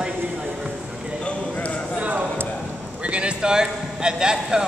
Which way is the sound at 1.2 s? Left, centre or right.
Left.